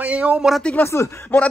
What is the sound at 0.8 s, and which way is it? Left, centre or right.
Speech, left.